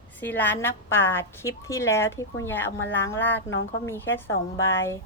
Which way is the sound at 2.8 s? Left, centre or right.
Left.